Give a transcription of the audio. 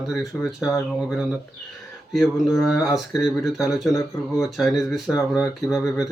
আন্তরিক শুভেচ্ছা এবং অভিনন্দন। প্রিয় বন্ধুরা, আজকের এই ভিডিওতে আলোচনা করব চাইনিজ ভিসা আমরা কিভাবে পেতে।